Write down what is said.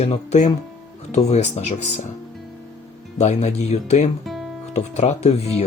Тим, хто виснажився. Дай надію тим, хто втратив віру.